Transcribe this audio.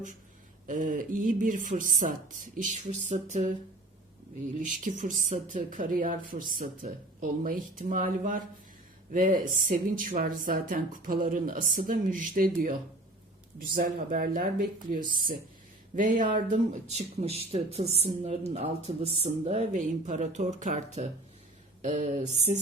İyi bir fırsat, iş fırsatı, ilişki fırsatı, kariyer fırsatı olma ihtimali var. Ve sevinç var zaten, kupaların ası da müjde diyor. Güzel haberler bekliyor sizi. Ve yardım çıkmıştı tılsımların altılısında ve imparator kartı. Siz